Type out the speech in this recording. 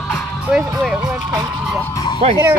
Where'd Frankie go? Frankie's